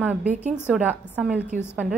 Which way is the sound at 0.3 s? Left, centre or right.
Right.